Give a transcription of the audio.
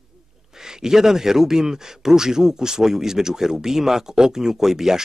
I jedan herubim pruži ruku svoju između herubima k ognju koji bijaše.